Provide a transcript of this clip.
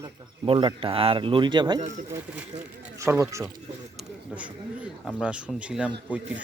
বোল্ডারটা। আর লরিটা ভাই সর্বোচ্চ। দর্শক, আমরা শুনছিলাম 3500।